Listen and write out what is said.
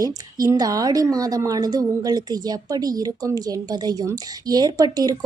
இந்த ஆடி மாதமானது உங்களுக்கு எப்படி இருக்கும் என்பதையும் ஏற்பட்டிருக்கும்.